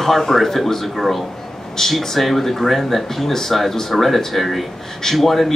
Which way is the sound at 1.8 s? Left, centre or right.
Centre.